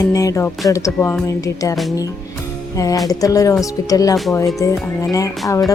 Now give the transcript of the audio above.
തന്നെ ഡോക്ടറെ അടുത്ത് പോകാൻ വേണ്ടിയിട്ട് ഇറങ്ങി. അടുത്തുള്ളൊരു ഹോസ്പിറ്റലിലാണ് പോയത്. അങ്ങനെ അവിടെ.